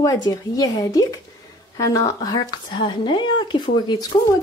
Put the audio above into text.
Refroidir هي هذيك. أنا هرقتها هنايا كيف وريتكم.